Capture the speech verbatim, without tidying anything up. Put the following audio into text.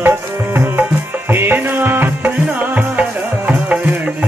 लागू, हे नाथ नारायण।